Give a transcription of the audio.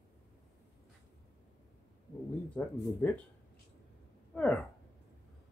We'll leave that little bit there.